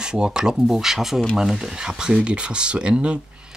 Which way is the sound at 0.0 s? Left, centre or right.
Centre.